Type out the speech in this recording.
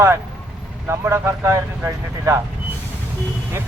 നമ്മുടെ സർക്കാരിന് കഴിഞ്ഞിട്ടില്ല. ഈ.